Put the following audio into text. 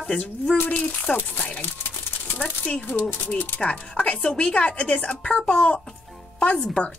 There's Rudy. It's so exciting. Let's see who we got. Okay, so we got this purple Fuzzbert.